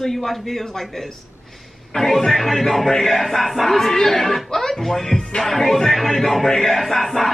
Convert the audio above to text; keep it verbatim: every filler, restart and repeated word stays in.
You watch videos like this. What?